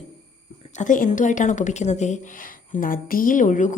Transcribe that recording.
അത് എന്തുമായിട്ടാണ് ഉപമിക്കുന്നത്? നദിയിൽ ഒഴുകുന്ന.